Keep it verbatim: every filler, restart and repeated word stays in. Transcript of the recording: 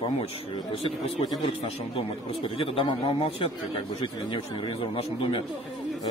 Помочь. То есть это происходит не только с нашим домом, это происходит где-то дома молчат, как бы жители не очень организованы. В нашем доме.